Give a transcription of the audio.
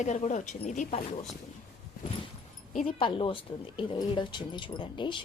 దగ్గర కూడా వచ్చింది. ఇది పళ్ళు వస్తుంది, ఇది పళ్ళు వస్తుంది. ఇది ఈడొచ్చింది చూడండి.